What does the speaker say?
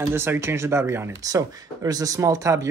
And this is how you change the battery on it. So there's a small tab here.